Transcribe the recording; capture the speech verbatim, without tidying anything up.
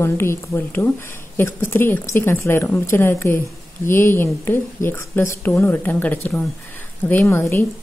One equal to x plus three x three cancel ஆயிரும். மிச்சம் என்ன இருக்குது? A into X plus டூன்னு ஒரு டேர்ம் கிடச்சிரும். அதே மாதிரி.